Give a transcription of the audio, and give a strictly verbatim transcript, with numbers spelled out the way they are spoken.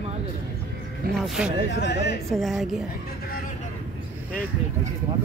नाव का सजाया गया है।